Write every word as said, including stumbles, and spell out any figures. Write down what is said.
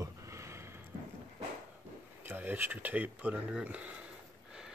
Got extra tape put under it.